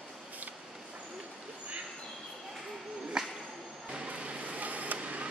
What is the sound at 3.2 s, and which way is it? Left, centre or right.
Whip, centre.